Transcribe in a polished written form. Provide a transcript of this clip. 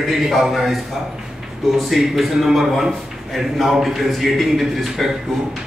निकालना है इसका, तो उससे equation number 1 and now differentiating with respect to।